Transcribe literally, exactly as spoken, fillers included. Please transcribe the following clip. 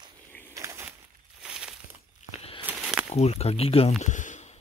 Kurka gigant.